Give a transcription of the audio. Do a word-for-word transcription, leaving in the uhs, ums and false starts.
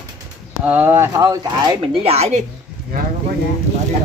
Ờ thôi kệ mình đi đại đi. Dạ, không có gì.